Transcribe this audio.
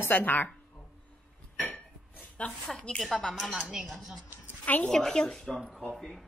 蒜苔儿。来，快，你给爸爸妈妈那个。 I need to peel. Strong coffee.